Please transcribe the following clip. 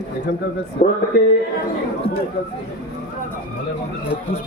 প্রত্যেকে।